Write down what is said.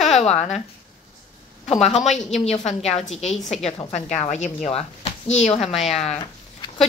去玩啊？同埋可唔可以要唔要瞓覺？自己食藥同瞓覺啊？要唔要啊？要係咪啊？佢。